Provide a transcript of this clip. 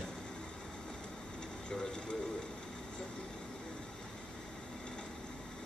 Show that you.